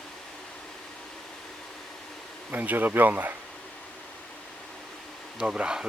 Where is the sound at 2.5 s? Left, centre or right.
Right.